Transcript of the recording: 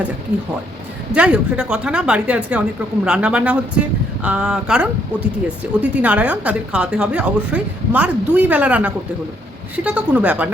যাক কী হয়। যাই হোক, সেটা কথা না। বাড়িতে আজকে অনেক রকম রান্নাবান্না হচ্ছে, কারণ অতিথি এসছে, অতিথি নারায়ণ, তাদের খাওয়াতে হবে অবশ্যই। মার দুই বেলা রান্না করতে হলো, সেটা তো কোনো ব্যাপার না।